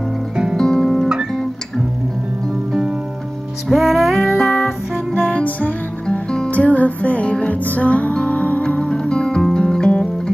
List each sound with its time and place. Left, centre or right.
0.6 s guitar: centre
3.6 s music: centre
5.3 s music: left
6.0 s music: centre
6.5 s music: left
8.6 s music: centre